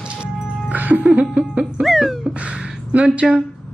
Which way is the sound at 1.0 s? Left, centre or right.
Centre.